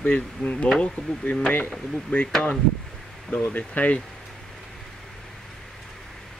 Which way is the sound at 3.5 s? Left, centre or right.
Left.